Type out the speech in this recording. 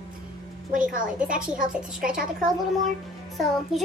What do you call it? This actually helps it to stretch out the curls a little more. So you